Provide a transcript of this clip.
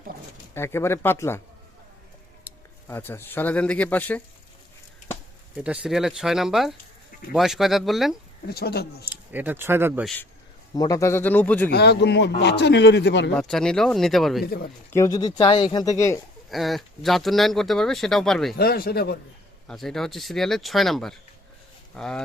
একেবারে পাতলা। আচ্ছা, সরা দেন দেখি পাশে। এটা সিরিয়ালের 6 নাম্বার। বয়স কয় দাঁত বললেন? এটা 6 দাঁত বয়স। এটা 6 দাঁত বয়স, মোটা তাজার জন্য উপযোগী। একদম, বাচ্চা নিলেও নিতে পারবে। বাচ্চা নিলেও নিতে পারবে। নিতে পারবে। কেউ যদি চায় এখান থেকে জাত উন্নয়ন করতে পারবে, সেটাও পারবে। হ্যাঁ, সেটা পারবে। আচ্ছা, এটা হচ্ছে সিরিয়ালের 6 নাম্বার। আর।